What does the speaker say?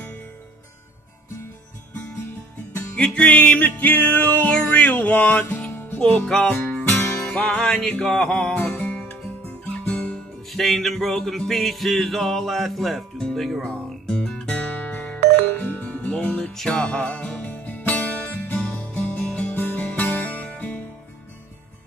You dreamed that you were real once, woke up, find you gone. Stained and broken pieces, all that's left to linger on. You lonely child.